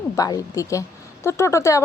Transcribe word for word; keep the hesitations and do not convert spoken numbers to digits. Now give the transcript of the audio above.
বাড়ির দিকে। তো টোটোতে আবার।